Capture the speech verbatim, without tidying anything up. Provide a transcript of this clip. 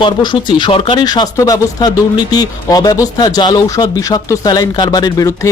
কর্মসূচি সরকারি স্বাস্থ্য ব্যবস্থা দুর্নীতি, অব্যবস্থা, জাল ঔষধ, বিষাক্ত স্যালাইন কারবারের বিরুদ্ধে।